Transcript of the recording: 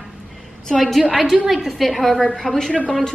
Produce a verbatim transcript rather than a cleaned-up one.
So I do, I do like the fit. However, I probably should have gone to